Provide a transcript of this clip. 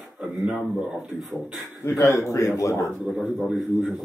A number of defaults. The guy that created Blender. Because everybody's using.